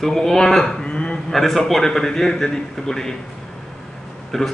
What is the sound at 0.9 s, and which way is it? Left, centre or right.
Speech, left.